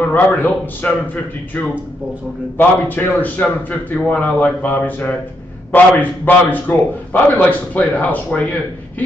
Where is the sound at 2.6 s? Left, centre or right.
Left.